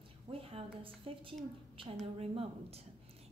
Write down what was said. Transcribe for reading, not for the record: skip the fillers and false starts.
We have this 15-channel remote.